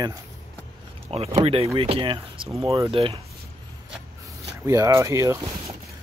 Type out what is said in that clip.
On a 3-day weekend. It's Memorial Day. We are out here.